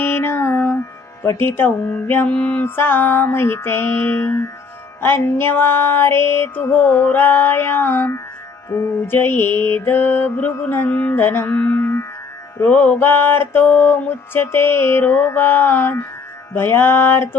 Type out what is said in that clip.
पठितव्यं सामहिते. अन्यवारे तु होरायां पूजयेद् भृगुनन्दनम्. रोगार्तो मुच्यते रोगात् भयार्तो.